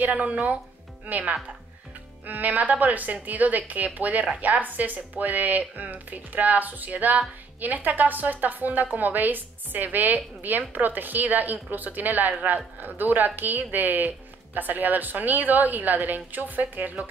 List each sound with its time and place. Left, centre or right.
0.0 s speech: right